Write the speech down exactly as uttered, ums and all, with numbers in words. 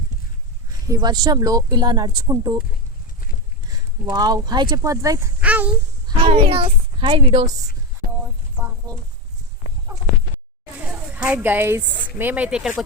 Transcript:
ఈ వర్షంలో ఇలా నడుచుకుంటూ. వావ్, హాయ్ చెప్పు Advait. Hi. Hi, hi widows. Hi guys, మేమైతే ఇక్కడికి.